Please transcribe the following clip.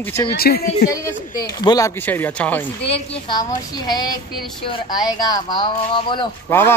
पीछे पीछे बोला आपकी शायरी। अच्छा कुछ देर की खामोशी है फिर शोर आएगा। वाह वाह वाह बोलो। वाह वाह।